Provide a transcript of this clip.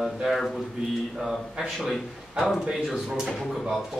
There would be, actually, Alan Pagels wrote a book about